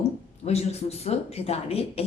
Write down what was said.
Vajinismusu tedavi.